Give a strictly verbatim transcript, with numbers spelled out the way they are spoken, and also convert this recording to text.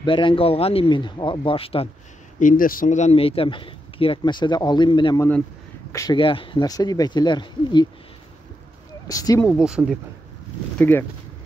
Бәрәңге алган идем мин баштан. Инде соңдан мин әйтәм, кирәкмәсә дә алыйм менә монын кешегә нәрсә дип әйтәләр, стимул булсын дип. Теге.